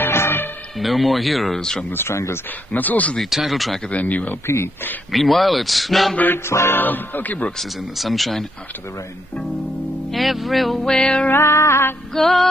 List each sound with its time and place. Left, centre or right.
0.0 s music: left
0.7 s a man's voice: centre
1.6 s music: centre
1.9 s speech: left
2.7 s speech: left
3.3 s a man's voice: centre
3.9 s speech: left
5.1 s a man's voice: centre
6.7 s speech: left
8.0 s a man's voice: centre
10.1 s a man's voice: centre
10.9 s music: centre
11.3 s music: left
12.1 s a man's voice: centre